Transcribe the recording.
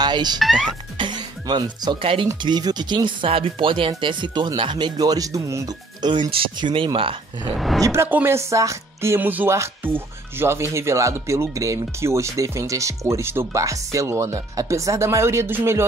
Mano, só cara incrível que quem sabe podem até se tornar melhores do mundo antes que o Neymar. E pra começar, temos o Arthur, jovem revelado pelo Grêmio, que hoje defende as cores do Barcelona. Apesar da maioria dos melhores